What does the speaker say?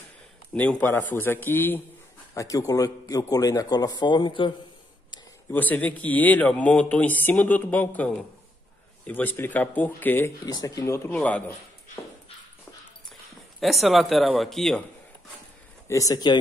Nenhum parafuso aqui. Aqui eu colei na cola fórmica. E você vê que ele, ó, montou em cima do outro balcão. Eu vou explicar por que isso aqui no outro lado, ó. Essa lateral aqui, ó. Esse aqui é o